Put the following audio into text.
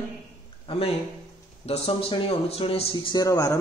ଆମେ ଦଶମ ଶ୍ରେଣୀ ଅନୁଶ୍ରେଣୀ 6 ର 12।